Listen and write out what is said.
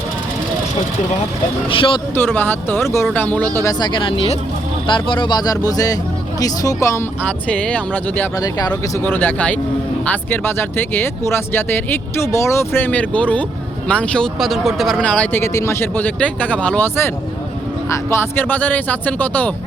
70-72। 70-72। গরুটা মূলত বেচা কেনা নিয়ে, তারপরেও বাজার বুঝে কিছু কম আছে। আমরা যদি আপনাদেরকে আরও কিছু গরু দেখাই আজকের বাজার থেকে, কুরাস জাতের একটু বড় ফ্রেমের গরু, মাংস উৎপাদন করতে পারবেন 2.5 থেকে 3 মাসের প্রজেক্টে। কাকা ভালো আছেন? আজকের বাজারে চাচ্ছেন কত?